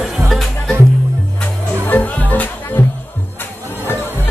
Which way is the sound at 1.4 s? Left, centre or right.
Left.